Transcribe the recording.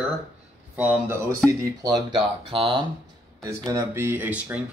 From the ocdplug.com is going to be a screen